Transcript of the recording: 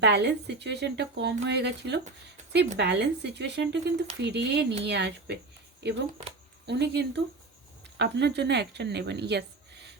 Balance সিচুয়েশানটা কম হয়ে গেছিলো, সেই ব্যালেন্স সিচুয়েশানটা কিন্তু ফিরিয়ে নিয়ে আসবে এবং উনি কিন্তু আপনার জন্য অ্যাকশন নেবেন। ইয়েস।